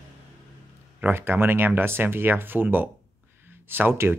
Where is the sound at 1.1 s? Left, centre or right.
Right.